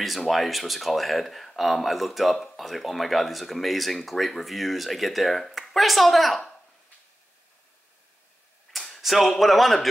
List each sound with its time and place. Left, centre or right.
0.0 s speech: centre
8.7 s speech: centre